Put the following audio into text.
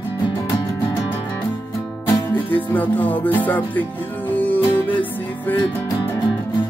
It is not always something you may see fit.